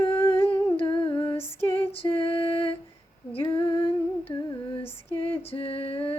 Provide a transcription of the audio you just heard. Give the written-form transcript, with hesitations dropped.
Gündüz gece, gündüz gece.